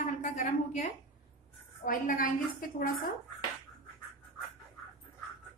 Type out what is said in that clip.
हल्का गर्म हो गया है, ऑयल लगाएंगे इस पे थोड़ा सा।